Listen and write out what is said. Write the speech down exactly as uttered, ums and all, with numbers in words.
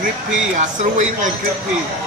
Crispy អាស្រួយហ្នឹង crispy។